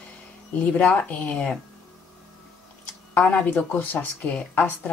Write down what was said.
Libra, han habido cosas que has